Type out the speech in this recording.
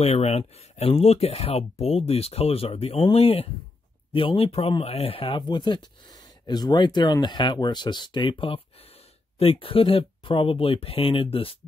Way around, and look at how bold these colors are. The only problem I have with it is right there on the hat where it says Staypuff. They could have probably painted this.